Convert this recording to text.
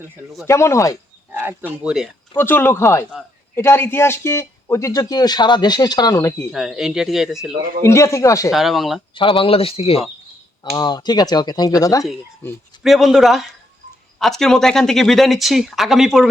কেমন হয়? একদম বড়িয়া। প্রচুর লোক হয়। এটার ইতিহাস কি, ঐতিহ্য কি সারা দেশে ছড়ানো নাকি? হ্যাঁ, ইন্ডিয়া থেকে আইতেছে লোক। ইন্ডিয়া থেকে আসে? সারা বাংলা। সারা বাংলাদেশ থেকে। হ্যাঁ। ঠিক আছে, ওকে, thank you দাদা। ঠিক আছে। প্রিয় বন্ধুরা, আজকের মতো এখান থেকে বিদায় নিচ্ছি। আগামী পর্বে।